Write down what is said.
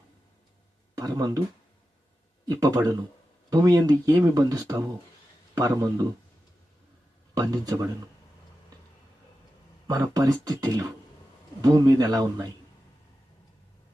పరమందు ఇప్పబడును. భూమి యందు ఏమి బంధిస్తావో పరమందు బంధించబడును. మన పరిస్థితులు భూమి మీద ఎలా ఉన్నాయి?